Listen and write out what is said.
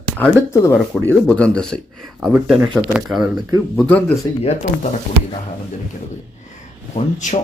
அடுத்தது வரக்கூடியது புதன் திசை. அவிட்ட நட்சத்திரக்காரர்களுக்கு புதன் திசை ஏற்றம் தரக்கூடியதாக அமைந்திருக்கிறது. கொஞ்சம்.